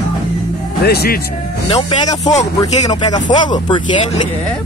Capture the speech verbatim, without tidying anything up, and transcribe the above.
Legítimo. Não pega fogo. Por que não pega fogo? Porque é, Porque é.